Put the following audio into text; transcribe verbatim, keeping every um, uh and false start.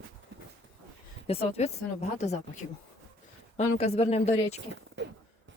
І, соответственно, багато запахів. А ну-ка, звернемо до річки.